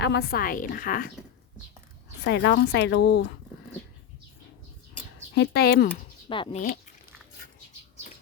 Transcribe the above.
เอามาใส่นะคะ ใส่ร่องใส่รู ให้เต็มแบบนี้